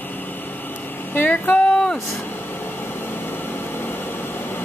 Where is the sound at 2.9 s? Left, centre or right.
Left.